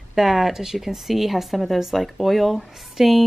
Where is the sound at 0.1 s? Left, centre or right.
Centre.